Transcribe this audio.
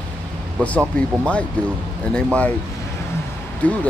But some people might do, and they might do